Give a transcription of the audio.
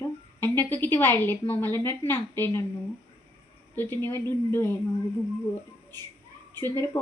आणि नक्की किती वाढलेत मग मला नट नागते नन्नू. तुझं निवड ढुंडू आहे, माझं भुंबू आहे. सुंदर.